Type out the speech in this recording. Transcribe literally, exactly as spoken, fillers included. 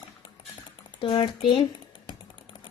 dört bin.